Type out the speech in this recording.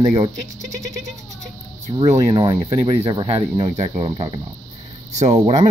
They go, it's really annoying. If anybody's ever had it, you know exactly what I'm talking about. So what I'm